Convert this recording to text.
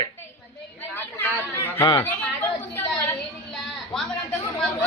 ಹಾಂ.